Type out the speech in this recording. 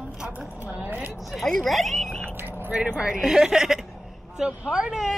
Papa Smudge. Are you ready? Ready to party. To party!